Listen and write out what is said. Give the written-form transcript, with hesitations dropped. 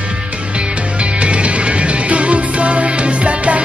Tu sonrisa tan